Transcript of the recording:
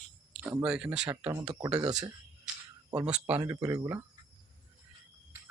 আমরা এখানে 60টার মতো কটেজ আছে, অলমোস্ট পানির উপরে এগুলা।